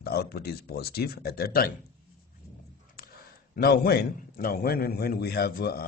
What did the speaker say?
The output is positive at that time. Now when we have